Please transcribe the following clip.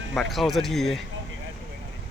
บัตรเข้าสักที